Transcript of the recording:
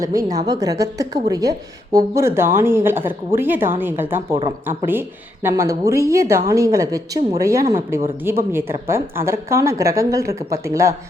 நவ கிரகத்துக்கு உரிய ஒவ்வொரு தானியங்கள், அதற்கு உரிய தானியங்கள் தான் போடுறோம். அப்படி நம்ம அந்த உரிய தானியங்களை வச்சு முறையாக நம்ம இப்படி ஒரு தீபம் ஏற்றுறப்ப அதற்கான கிரகங்கள் இருக்குது பார்த்தீங்களா?